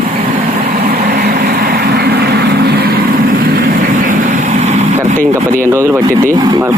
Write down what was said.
Correct ఇంకా 15 రోజులు పట్టిద్ది. మరి.